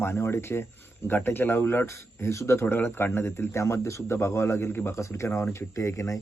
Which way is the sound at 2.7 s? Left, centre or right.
Left.